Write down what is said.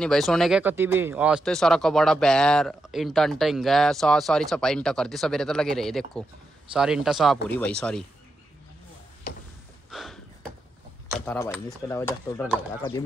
नहीं भाई सोने के कति भी। आज तो सारा कबाड़ा बैर इंटा इंटा हिंगा सारी सफाई इंटा कर दी, सवेरे तो लगे रहे। देखो सारी इंटा साफ हो रही भाई सारी। तारा भाई इसके अलावा जब तो डर लगा कभी।